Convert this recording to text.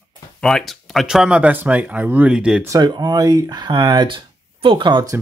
Right, I tried my best, mate. I really did. So I had 4 cards in